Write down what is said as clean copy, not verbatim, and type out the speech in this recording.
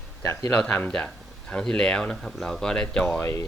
จากที่เราทำจากครั้งที่แล้วนะครับ เราก็ได้จอย